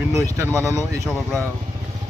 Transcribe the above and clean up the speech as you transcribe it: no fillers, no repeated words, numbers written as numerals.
বিভিন্ন স্ট্যান্ড বানানো, এইসব আমরা।